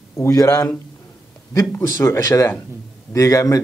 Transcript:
Ugu yaraan dib u soo ceshadaan deegaamadii.